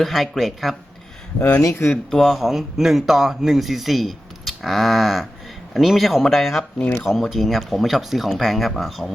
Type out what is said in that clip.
High Grade ครับ นี่คือตัวของ1ต่อ144อันนี้ไม่ใช่ของบันไดนะครับ นี่เป็นของโมจีนครับ ผมไม่ชอบซื้อของแพงครับของ